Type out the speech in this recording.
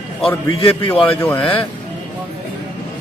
और बीजेपी वाले जो हैं।